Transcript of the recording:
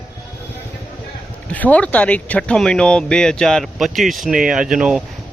16 તારીખ, છઠ્ઠો મહિનો, 2025ને આજનો.